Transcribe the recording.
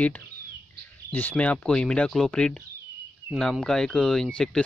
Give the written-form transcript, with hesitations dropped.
Kit, जिसमें आपको imidacloprid नाम का एक इंसेक्ट।